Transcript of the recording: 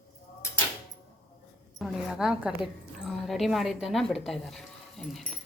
ನೋಡಿ, ಇವಾಗ ಕರ್ದಿ ರೆಡಿ ಮಾಡಿದ್ದನ್ನು ಬಿಡ್ತಾಯಿದ್ದಾರೆ ಎಣ್ಣೆಯಲ್ಲಿ.